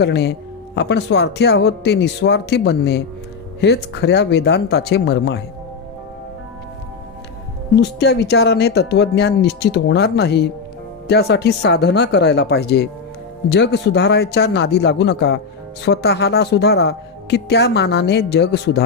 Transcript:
करणे, आपण स्वार्थी आहोत ते निस्वार्थी बनणे, हेच खऱ्या वेदांताचे मर्म आहे. नुसत्या विचाराने तत्वज्ञान निश्चित होणार नाही, त्यासाठी साधना करायला पाहिजे. जग सुधारायच्या नादी लागू नका, स्वतःला सुधारा की त्या मानाने जग सुधार.